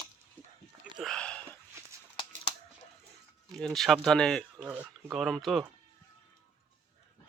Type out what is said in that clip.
সাবধানে, গরম তো।